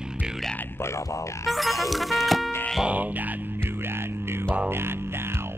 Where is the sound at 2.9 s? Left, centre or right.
Right.